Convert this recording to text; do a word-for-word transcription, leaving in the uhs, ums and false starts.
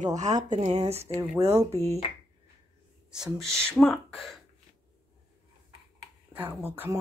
What'll happen is there will be some schmuck that will come